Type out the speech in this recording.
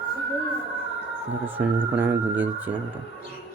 দেখো সুন্দর করে আমি বুলিয়ে দিচ্ছি রঙটা।